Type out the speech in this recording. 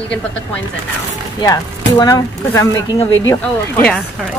You can put the coins in now. Yeah. You wanna? Because I'm making a video. Oh, of course. Yeah. All right.